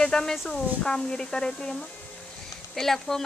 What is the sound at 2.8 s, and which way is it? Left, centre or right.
Speech, centre.